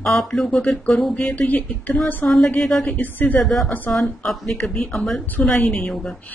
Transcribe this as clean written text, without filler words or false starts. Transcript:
आप लोग अगर करोगे तो ये इतना आसान लगेगा कि इससे ज्यादा आसान आपने कभी अमल सुना ही नहीं होगा।